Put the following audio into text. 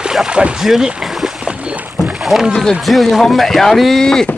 やっぱ12。本日12本目やりー。